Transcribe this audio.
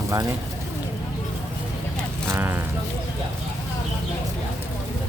ร้านนี้